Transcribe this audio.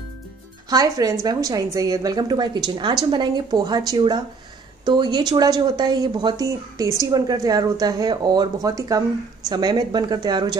Hi friends, मैं हूं Shaheen Syed. Welcome to my kitchen. आज हम बनाएंगे पोहा चिवड़ा। तो ये चिवड़ा जो होता है ये बहुत ही टेस्टी बनकर तैयार होता है और बहुत ही कम समय में बनकर तैयार हो जाता है।